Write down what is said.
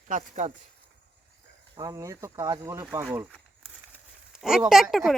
কাজ কাজ, আমার মেয়ে তো কাজ বলে পাগল। একটা একটা করে।